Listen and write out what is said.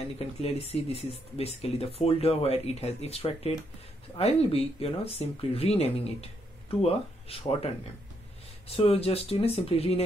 And you can clearly see this is basically the folder where it has extracted. So I will be simply renaming it to a shorter name. So just simply rename.